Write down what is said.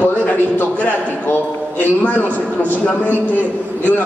Poder aristocrático en manos exclusivamente de una